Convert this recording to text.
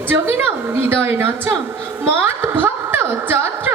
যোগিনং হৃদয় notch মত ভক্ত যত্র।